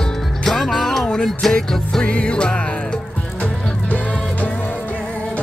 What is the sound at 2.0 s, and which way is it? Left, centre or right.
Music, centre.